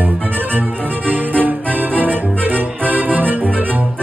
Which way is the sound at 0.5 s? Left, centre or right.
Right.